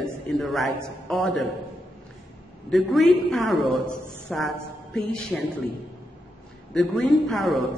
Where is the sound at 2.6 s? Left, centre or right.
Centre.